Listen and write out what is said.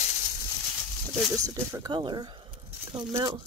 But they're just a different color. Called Mount.